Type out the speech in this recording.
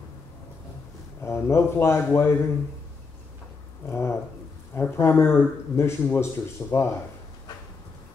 No flag waving. Our primary mission was to survive.